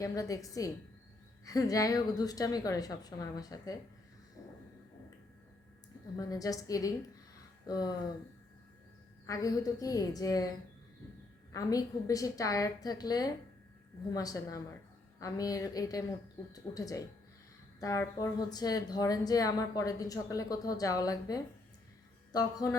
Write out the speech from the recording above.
আমরা দেখছি? যাই হোক, দুষ্টামি করে সবসময় আমার সাথে, মানে জাস্ট কিডিং। তো আগে হয়তো কি যে আমি খুব বেশি টায়ার্ড থাকলে ঘুম আসে না আমার, আমি এই টাইম উঠে যাই। তারপর হচ্ছে ধরেন যে আমার পরের দিন সকালে কোথাও যাওয়া লাগবে, তখন।